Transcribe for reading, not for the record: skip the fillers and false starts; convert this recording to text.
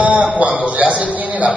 Cuando ya se tiene la